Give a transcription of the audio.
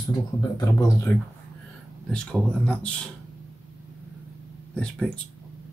A little bit that I will do this colour, and that's this bit.